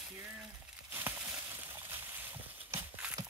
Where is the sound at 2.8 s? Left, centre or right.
Right.